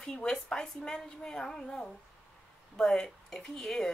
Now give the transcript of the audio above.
If he with Spicy Management, I don't know. But if he is,